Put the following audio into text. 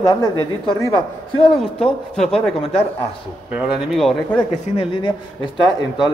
Darle dedito arriba. Si no le gustó, se lo puede recomendar a su peor enemigo. Recuerde que Cine en Línea está en todas